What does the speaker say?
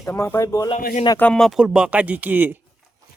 તમારા ભાઈ બોલાવે છે ના કામમાં ફૂલ બાકાજી કી.